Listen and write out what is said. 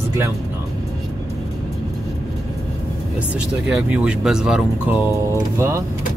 Bezwzględna. Jest coś takiego jak miłość bezwarunkowa.